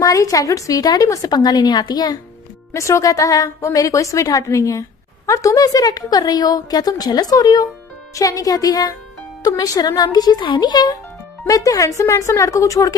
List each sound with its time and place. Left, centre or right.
0.0 s a woman's voice: left
2.7 s a woman's voice: left
10.4 s speech: left
11.4 s a woman's voice: left